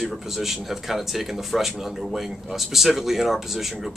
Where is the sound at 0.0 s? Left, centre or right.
Centre.